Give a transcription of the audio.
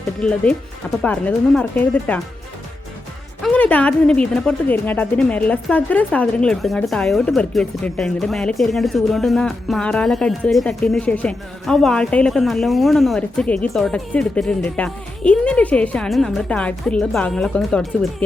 എടുത്തിട്ടുള്ളത്. അപ്പോൾ പറഞ്ഞതൊന്നും മറക്കരുത് കേട്ടോ. അങ്ങനെ ആദ്യം തന്നെ വീതനപ്പുറത്ത് കയറിങ്ങാട്ട് അതിന് മേലുള്ള സകല സാധനങ്ങൾ എടുത്തുങ്ങാണ്ട് താഴോട്ട് പെറുക്കി വെച്ചിട്ടുണ്ട്. എന്നിട്ട് മേലെ കയറിങ്ങാണ്ട് ചൂലുകൊണ്ടൊന്ന് മാറാലൊക്കെ അടിച്ചു വരി തട്ടിയതിന് ശേഷം ആ വാൾട്ടയിലൊക്കെ നല്ലോണം ഒന്ന് ഉരച്ച് കേക്കി തുടച്ചെടുത്തിട്ടുണ്ട് കേട്ടോ. ഇതിന് ശേഷമാണ് നമ്മൾ താഴത്തുള്ള ഭാഗങ്ങളൊക്കെ ഒന്ന് തുടച്ച്.